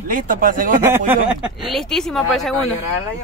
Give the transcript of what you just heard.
Listo para el segundo pollón. Listísimo para el segundo.